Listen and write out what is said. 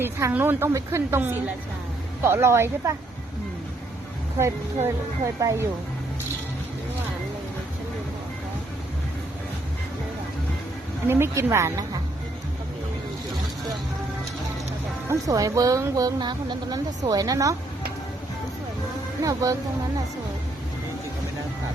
ทางนู่นต้องไปขึ้นตรง ศรีราชา เกาะลอยใช่ปะ เคยไปอยู่ ไม่หวานเลยฉันลืมบอกเขา ไม่หวาน อันนี้ไม่กินหวานนะคะ เขามีน้ำเชื่อม มันสวยเวิ้งเวิ้งนะคนนั้นตรงนั้นจะสวยนะเนาะ สวยมาก น่ะเวิ้งตรงนั้นน่ะสวย จริงๆก็ไม่น่าตัด